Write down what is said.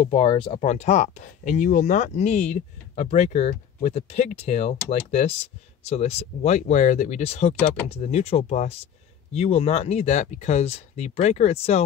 Bars up on top, and you will not need a breaker with a pigtail like this. So this white wire that we just hooked up into the neutral bus, you will not need that because the breaker itself.